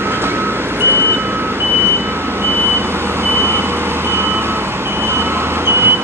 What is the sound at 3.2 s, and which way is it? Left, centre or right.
Vehicle, right.